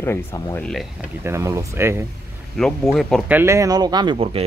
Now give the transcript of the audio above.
Revisamos el eje. Aquí tenemos los ejes, los bujes. ¿Por qué el eje no lo cambio? Porque